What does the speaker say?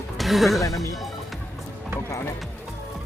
อะไรนะมี ขาวๆเนี่ย